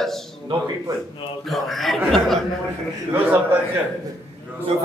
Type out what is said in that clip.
No people. No subculture.